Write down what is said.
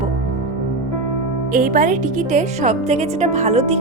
এইবারে টিকিটের সব থেকে যেটা ভালো দিক।